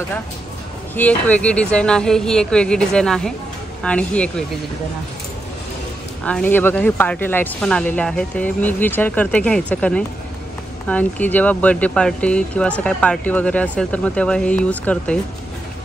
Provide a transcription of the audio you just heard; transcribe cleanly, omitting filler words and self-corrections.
बघा, ही एक वेगळी डिझाईन आहे, ही एक वेगळी डिझाईन आहे आणि ही एक वेगळी डिझाईन आहे. आणि हे बघा, ही पार्टी लाईट्स पण आलेले आहे. ते मी विचार करते घ्यायचं का नाही, आणखी जेव्हा बर्थडे पार्टी किंवा असं काय पार्टी वगैरे असेल तर मग तेव्हा हे यूज करते.